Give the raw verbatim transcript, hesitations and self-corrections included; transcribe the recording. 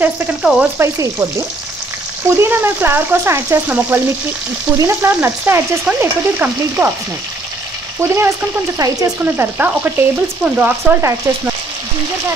చేస్తే కనుక over spicy అయిపోద్ది. పుదీనా మేము ఫ్లేవర్ కోసం యాడ్ చేస్తున్నాం. ఒకవేళ మీకు పుదీనా ఫ్లేవర్ నచ్చితే యాడ్ చేసుకోండి, లేకపోతే ఇది కంప్లీట్గా ఆప్షనల్. పుదీనా వేసుకొని కొంచెం ఫ్రై చేసుకున్న తర్వాత ఒక table spoon rock salt add చేస్తున్నాం. జింజర్.